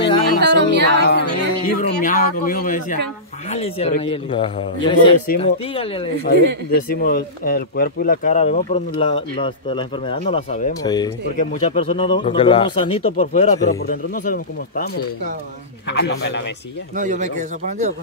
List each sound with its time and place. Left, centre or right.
0.4 s music: right
1.7 s speech: left
15.9 s speech: left
16.9 s a man's voice: right